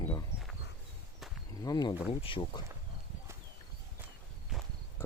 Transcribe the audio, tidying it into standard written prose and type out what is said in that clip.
Да. Нам надо лучок.